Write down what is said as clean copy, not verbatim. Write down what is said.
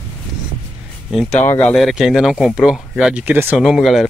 Então a galera que ainda não comprou, já adquira seu número, galera.